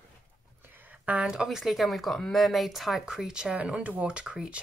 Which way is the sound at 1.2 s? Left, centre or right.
Centre.